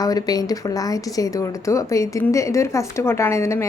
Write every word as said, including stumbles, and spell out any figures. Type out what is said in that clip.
ഒരു പെയിൻറ്റ് ഫുള്ളായിട്ട് ചെയ്ത് കൊടുത്തു. അപ്പോൾ ഇതിന്റെ ഇതൊരു ഫസ്റ്റ് കോട്ടാണ്. ഇതിന്റെ.